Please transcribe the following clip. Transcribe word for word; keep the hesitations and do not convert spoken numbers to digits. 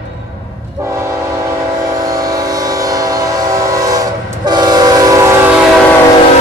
(no speech)